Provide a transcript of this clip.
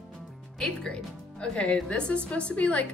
8th grade. Okay, this is supposed to be like